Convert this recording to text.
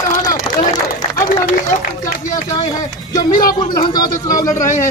रहेगा। अभी अभी एक प्रत्याशी ऐसे आए हैं जो मीरापुर विधानसभा से चुनाव लड़ रहे हैं।